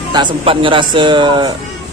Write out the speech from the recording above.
Tak sempat ngerasa.